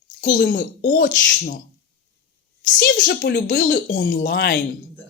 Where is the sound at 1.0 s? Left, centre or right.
Left.